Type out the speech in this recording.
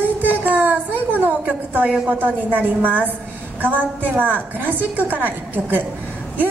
いてが最後の曲ということになります。変わってはクラシックから1曲。